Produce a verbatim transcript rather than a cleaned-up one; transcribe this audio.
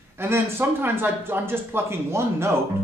And then sometimes I, I'm just plucking one note.